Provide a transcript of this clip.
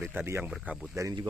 Tadi yang berkabut. Dan ini juga.